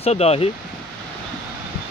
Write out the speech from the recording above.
Dahi.